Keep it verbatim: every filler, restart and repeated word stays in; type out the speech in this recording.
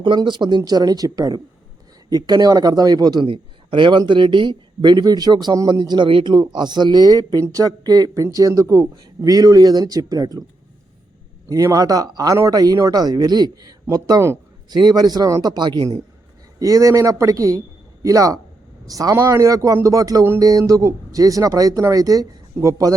అనుకూలంగా స్పందించారని చెప్పాడు. ఇక్కడనే మనకు అర్థమైపోతుంది, రేవంత్ రెడ్డి బెనిఫిట్ షోకు సంబంధించిన రేట్లు అసలే పెంచకే పెంచేందుకు వీలు లేదని చెప్పినట్లు. ఈ మాట ఆ నోట ఈ నోట వెళ్ళి మొత్తం సినీ పరిశ్రమ అంతా పాకింది. ఏదేమైనప్పటికీ ఇలా సామాన్యులకు అందుబాటులో ఉండేందుకు చేసిన ప్రయత్నం అయితే గొప్పదని.